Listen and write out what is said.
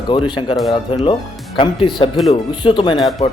గౌరీశంకర్ గారి ఆధ్వర్యంలో కమిటీ సభ్యులు విస్తృతమైన ఏర్పాట్లు.